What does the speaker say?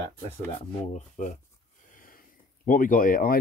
Less of that, more of what we got here. I